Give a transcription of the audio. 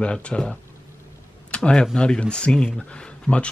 That I have not even seen, much